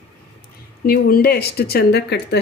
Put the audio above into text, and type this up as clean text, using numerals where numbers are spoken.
ನೀವು ಉಂಡೆ ಎಷ್ಟು ಚೆಂದ ಕಟ್ಟಿದ.